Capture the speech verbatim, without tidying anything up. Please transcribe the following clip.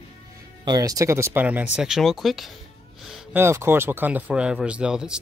Alright, let's check out the Spider-Man section real quick. Uh, of course, Wakanda Forever is